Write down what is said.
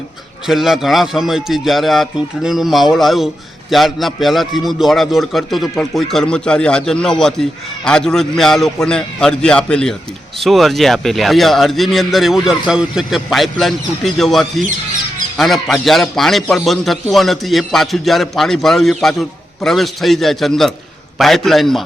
છેલ્લા ઘણા સમયથી જ્યારે આ ચૂંટણીનો માહોલ આવ્યો ત્યારના પહેલાંથી હું દોડાદોડ કરતો હતો, પણ કોઈ કર્મચારી હાજર ન હોવાથી આજરોજ મેં આ લોકોને અરજી આપેલી હતી. શું અરજી આપેલી આપે? અહીંયા અરજીની અંદર એવું દર્શાવ્યું છે કે પાઇપલાઇન તૂટી જવાથી અને જ્યારે પાણી પણ બંધ થતું નથી, એ પાછું જ્યારે પાણી ભરાયું એ પાછું પ્રવેશ થઈ જાય છે અંદર પાઇપલાઇનમાં.